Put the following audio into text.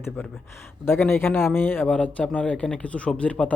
পারবে। দেখেন এখানে আমি এবার হচ্ছে আপনার এখানে কিছু সবজির পাতা।